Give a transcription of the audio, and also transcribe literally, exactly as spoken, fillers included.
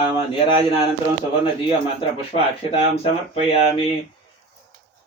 నీరాజనానంతరం సువర్ణ దివ్య మంత్ర పుష్ప అక్షితాం సమర్పయామి.